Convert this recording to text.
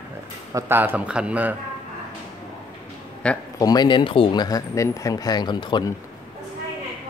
เพราะตาสำคัญมาก นะผมไม่เน้นถูกนะฮะ เน้นแพงๆทนๆ ใช่ไง